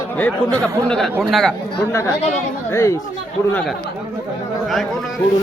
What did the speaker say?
ए, फोडू नका, फोडू नका. फोड नका. फोडू नका, ए, फोडू नका, फोडू.